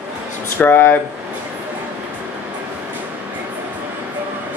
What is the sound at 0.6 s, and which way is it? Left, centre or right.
Speech, left.